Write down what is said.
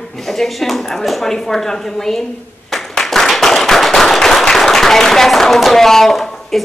Addiction, that was 24 Duncan Lane. And best overall is